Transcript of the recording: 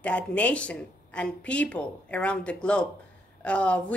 That nation and people around the globe.